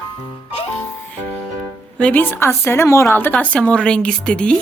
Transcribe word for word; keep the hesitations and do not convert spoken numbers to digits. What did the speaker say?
Ve biz Asya ile mor aldık. Asya mor rengi istedi.